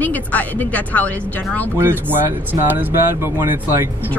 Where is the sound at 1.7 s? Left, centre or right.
Right.